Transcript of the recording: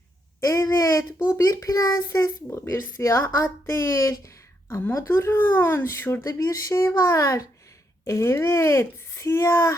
Evet, bu bir prenses, bu bir siyah at değil. Ama durun, şurada bir şey var. Evet, siyah.